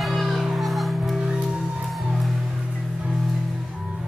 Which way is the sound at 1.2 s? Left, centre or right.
Centre.